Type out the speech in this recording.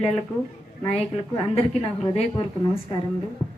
మహిళలకు, నాయకులకు అందరికీ నా హృదయపూర్వక నమస్కారములు.